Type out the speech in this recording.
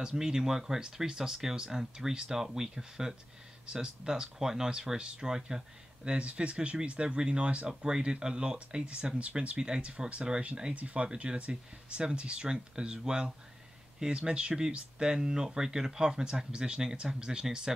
Has medium work rates, 3-star skills and 3-star weaker foot. So that's quite nice for a striker. There's his physical attributes, they're really nice, upgraded a lot. 87 sprint speed, 84 acceleration, 85 agility, 70 strength as well. His mental attributes, they're not very good apart from attacking positioning. Attacking positioning is